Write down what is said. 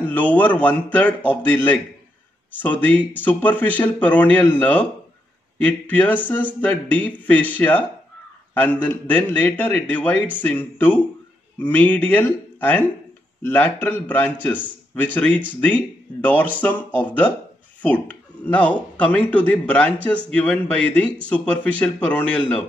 Lower 1/3 of the leg. So the superficial peroneal nerve, it pierces the deep fascia and then later it divides into medial and lateral branches which reach the dorsum of the foot. Now coming to the branches given by the superficial peroneal nerve.